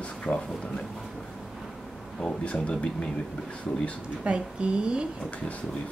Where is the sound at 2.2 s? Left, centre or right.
Left.